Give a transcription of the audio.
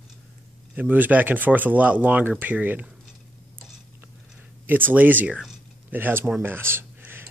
It moves back and forth a lot longer period. It's lazier. It has more mass.